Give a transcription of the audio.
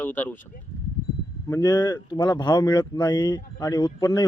उतार होऊ शकते. म्हणजे तुम्हाला भाव मिळत नाही आणि उत्पन्नही.